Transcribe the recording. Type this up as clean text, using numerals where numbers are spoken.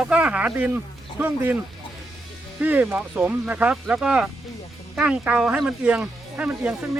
ก็หาดินช่วงดิน ที่เหมาะสมนะครับ แล้วก็ ตั้งเตาให้มันเอียงสัก